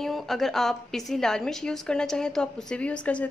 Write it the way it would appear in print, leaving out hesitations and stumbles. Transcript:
अगर आप पिसी लाल मिर्च यूज़ करना चाहें तो आप उसे भी यूज़ कर सकते।